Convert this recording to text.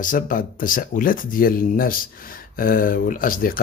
حسب بعض التساؤلات ديال الناس والأصدقاء.